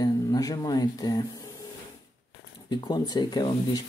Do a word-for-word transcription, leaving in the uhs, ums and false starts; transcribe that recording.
Нажимаєте віконце, яке вам більш.